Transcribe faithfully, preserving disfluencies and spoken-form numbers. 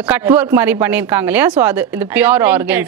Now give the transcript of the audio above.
Cut work மாதிரி பண்ணியிருக்காங்க இல்லையா? ஸோ அது இது பியூர் ஆர்கன்ஸா.